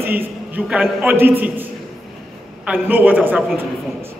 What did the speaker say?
Is you can audit it and know what has happened to the funds.